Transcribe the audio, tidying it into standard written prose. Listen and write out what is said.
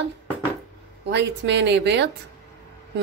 وهي 8 بيض.